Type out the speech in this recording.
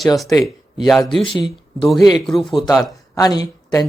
असते. याच दिवशी दोघे एकरूप होतात आणि त्यांच्या.